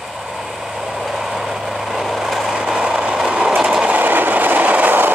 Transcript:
(no speech)